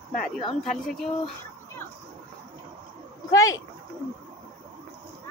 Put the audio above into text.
भारी लाउनु थालिसक्यो। खै।